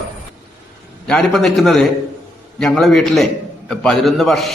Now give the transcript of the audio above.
ഞാനിപ്പോൾ നിൽക്കുന്നത് ഞങ്ങളെ വീട്ടിലെ 11 വർഷം.